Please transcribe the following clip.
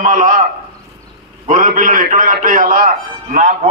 గొర్రె పిల్లలు ఎక్కడ కట్టేయాలా, నాకు.